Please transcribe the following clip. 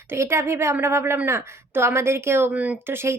তো এটা ভেবে আমরা ভাবলাম না, তো আমাদেরকেও তো সেই।